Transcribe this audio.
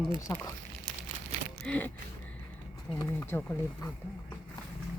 Bulsa ko. Ayan, may chocolate dito.